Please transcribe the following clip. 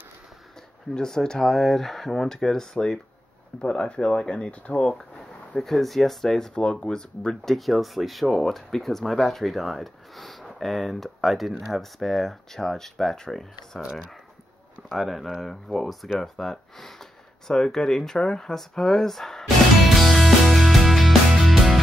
I'm just so tired, I want to go to sleep, but I feel like I need to talk because yesterday's vlog was ridiculously short because my battery died and I didn't have a spare charged battery, so I don't know what was the go with that. So go to intro, I suppose.